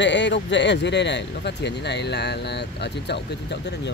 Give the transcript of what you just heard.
Gốc rễ ở dưới đây này nó phát triển như này là ở trên chậu, cây trên chậu rất là nhiều.